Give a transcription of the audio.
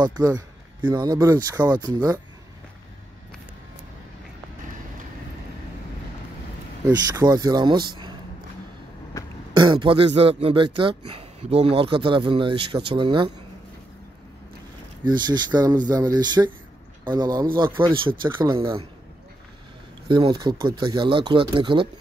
Qavatli binoni birinchi qavatida shu kvartiramiz. Podyezdlarni beklab, domni orqa tarafidan eshik ochilingan. Girish eshiklarimiz demir eshik, aynalarimiz akfa reshotka qilingan. Remont qilib qo'ydi ekanlar, akkuratni qilib.